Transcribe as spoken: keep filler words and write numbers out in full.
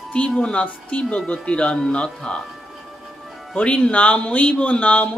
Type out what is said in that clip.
নাস্তিব নাস্তিব গতিরন্যথা। হরির নামৈব নাম।